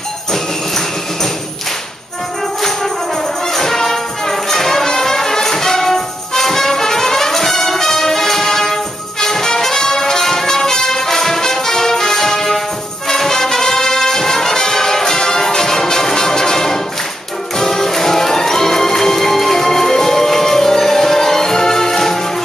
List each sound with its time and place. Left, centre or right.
0.3 s music: centre
3.5 s music: centre
9.2 s brass instrument: centre
17.6 s music: centre